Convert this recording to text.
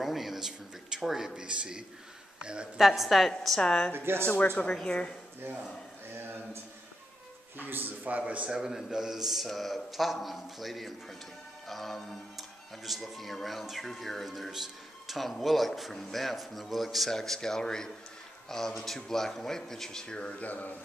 Aronian is from Victoria, BC. And that's the work over here. Yeah, and he uses a 5x7 and does platinum, palladium printing. I'm just looking around through here, and there's Tom Willick from Banff, from the Willick Sachs Gallery. The two black and white pictures here are done on